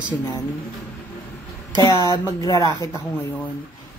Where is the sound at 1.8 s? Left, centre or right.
Left.